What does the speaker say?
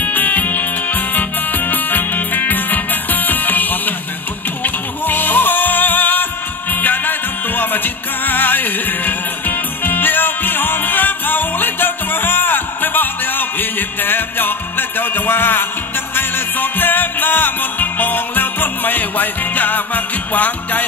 ก็เลยแม่คนทูนหัว อย่าได้ทำตัวมาชิดใกล้ เดี๋ยวพี่หอมแก้มเอาและเจ้าจะว่า ไม่บอกเดี๋ยวพี่หยิบแก้มหยอกและเจ้าจะว่ายังไงและสองแก้มหน้ามนมองแล้วทนไม่ไหวอย่ามาคิดวางใจ